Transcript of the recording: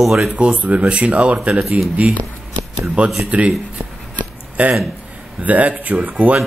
Overhead cost per machine hour 30، دي ال budget rate، and the actual.